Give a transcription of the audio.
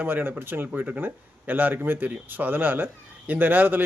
மாதிரியான பிரச்சனைகள் போயிட்டு இருக்குன்னு எல்லாருக்குமே தெரியும். ஸோ அதனால் இந்த நேரத்தில்.